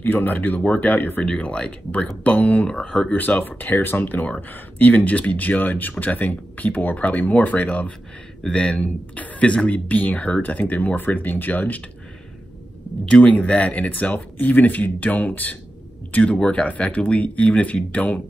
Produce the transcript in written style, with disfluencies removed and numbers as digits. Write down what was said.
You don't know how to do the workout. You're afraid you're gonna like break a bone or hurt yourself or tear something or even just be judged, which I think people are probably more afraid of than physically being hurt. I think they're more afraid of being judged. Doing that in itself, even if you don't do the workout effectively, even if you don't